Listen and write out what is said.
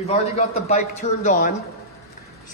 We've already got the bike turned on.